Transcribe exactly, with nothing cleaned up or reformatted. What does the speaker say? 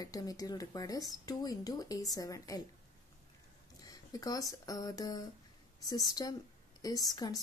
Material required is two into A seven L, because uh, the system is